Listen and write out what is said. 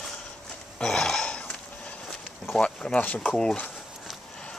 And quite nice and cool.